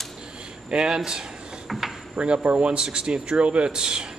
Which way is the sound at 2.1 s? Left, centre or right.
Centre.